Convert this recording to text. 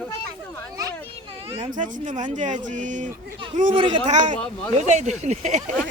남사친도 만져야지. 그러고 보니까 다 여자애들이네.